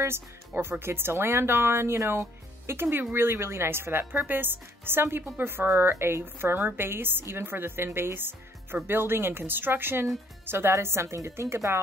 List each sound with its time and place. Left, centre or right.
0.6 s a woman's voice: right